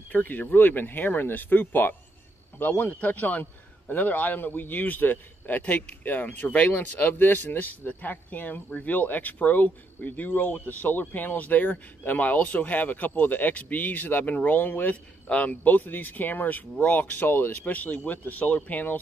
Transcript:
Turkeys have really been hammering this food plot. But I wanted to touch on another item that we use to take surveillance of this, and this is the Tactacam Reveal X Pro. We do roll with the solar panels there. I also have a couple of the XBs that I've been rolling with. Both of these cameras rock solid, especially with the solar panels.